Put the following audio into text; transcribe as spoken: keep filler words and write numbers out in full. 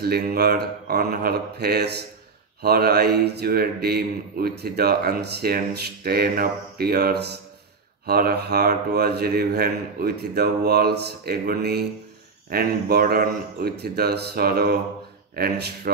Lingered on her face. Her eyes were dim with the ancient stain of tears. Her heart was riven with the world's agony and burdened with the sorrow and.